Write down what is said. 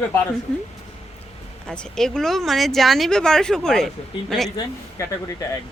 1200। আচ্ছা, এগুলো মানে যা নিবে 1200 করে। মানে ডিজাইন ক্যাটাগরিটা এক।